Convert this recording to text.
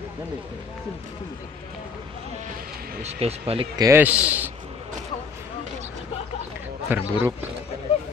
Wis guys, balik guys. Berburu.